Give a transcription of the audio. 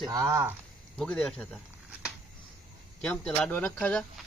હા. મૂકી દે હેઠે તાર. કેમ તે લાડવા નથી ખાધા?